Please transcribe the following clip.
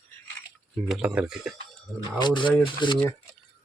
நல்லா தான் இருக்குது. நான் ஒரு காய் எடுத்துக்கிறீங்க.